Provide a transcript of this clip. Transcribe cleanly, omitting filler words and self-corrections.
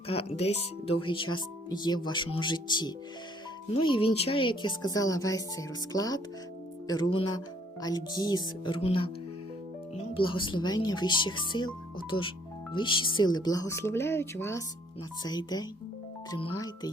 Яка десь довгий час є в вашому житті. Ну і вінчає, як я сказала, весь цей розклад руна Альгіз, руна, благословення вищих сил. Отож, вищі сили благословляють вас на цей день. Тримайте.